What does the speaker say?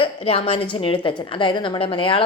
രാമാനുജൻ എഴുത്തച്ഛൻ. അതായത് നമ്മുടെ മലയാള